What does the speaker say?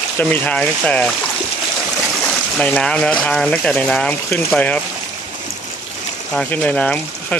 จะมีทางตั้งแต่ ในน้ำแล้วทางตั้งแต่ในน้ำขึ้นไปครับ ทางขึ้นในน้ำ